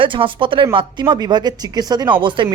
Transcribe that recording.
হাসপাতালের মাতৃমা বিভাগের চিকিৎসাধীন অবস্থায়।